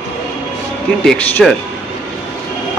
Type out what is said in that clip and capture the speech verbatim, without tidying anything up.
কি টেক্সচার!